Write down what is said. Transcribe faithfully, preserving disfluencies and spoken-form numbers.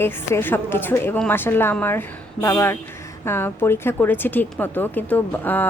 X ray সব কিছু। এবং মাশাআল্লাহ আমার বাবার পরীক্ষা করেছে ঠিক মতো, কিন্তু।